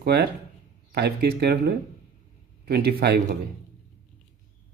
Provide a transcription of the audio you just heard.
Square, 5K square হলে 25 হবে।